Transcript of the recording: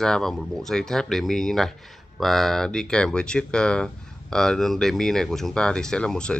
Ra vào một bộ dây thép demi như này, và đi kèm với chiếc demi này của chúng ta thì sẽ là một sợi.